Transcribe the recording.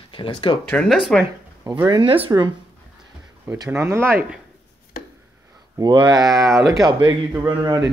Okay, let's go. Turn this way. Over in this room. We'll turn on the light. Wow, look how big you can run around in.